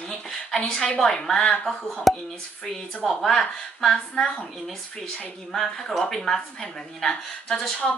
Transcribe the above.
อันนี้ใช้บ่อยมากก็คือของ Innisfree จะบอกว่ามาสก์หน้าของ Innisfree ใช้ดีมาก ถ้าเกิดว่าเป็นมาสก์แผ่นแบบนี้นะจะชอบ